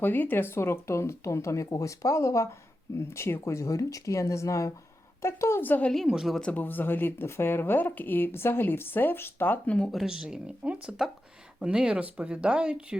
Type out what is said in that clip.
Повітря, 40 тонн там якогось палива чи якоїсь горючки, я не знаю. Так то взагалі, можливо, це був взагалі феєрверк і взагалі все в штатному режимі. Оце так вони розповідають.